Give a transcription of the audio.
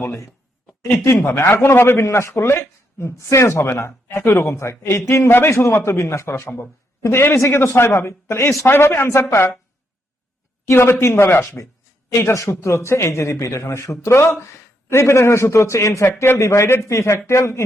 বলে। এই তিন ভাবে, আর কোনো ভাবে বিন্যাস করলে চেঞ্জ হবে না, একই রকম থাকে। এই তিন ভাবেই শুধুমাত্র বিন্যাস করা সম্ভব। কিন্তু এবিসি কে তো ছয় ভাবে, তাহলে এই ছয় ভাবে আনসারটা কিভাবে তিন ভাবে আসবে? এইটার সূত্র হচ্ছে এই যে রিপিটেশনের সূত্র। রিপিটেশনের সূত্র হচ্ছে n factorial divided p factorial।